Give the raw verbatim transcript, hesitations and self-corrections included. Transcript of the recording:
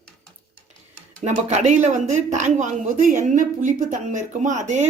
நம்ம கடையில் வந்து டேங் வாங்கும்போது என்ன புளிப்பு தன்மை இருக்குமோ அதே.